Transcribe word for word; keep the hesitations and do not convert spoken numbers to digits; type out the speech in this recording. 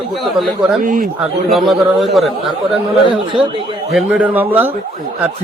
করতে পারলে করেন, আর যদি মামলা করার হয় করেন। তারপরে ওনারে হচ্ছে হেলমেটের মামলা আর।